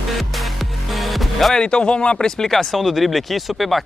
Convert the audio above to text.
Galera, então vamos lá para a explicação do drible aqui, super bacana.